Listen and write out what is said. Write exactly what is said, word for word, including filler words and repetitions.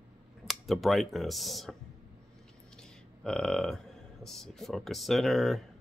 The brightness. Uh, let's see, focus center.